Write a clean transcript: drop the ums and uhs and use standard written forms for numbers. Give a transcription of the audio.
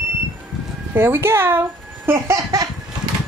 There we go.